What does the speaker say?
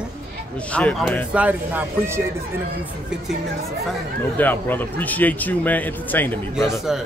Good shit, I'm excited and I appreciate this interview from 15 Minutes of Fame. No doubt, brother. Appreciate you, man, entertaining me, brother. Yes, sir.